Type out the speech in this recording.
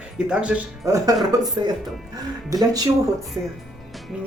І також ж розеток. Для чого це? Мені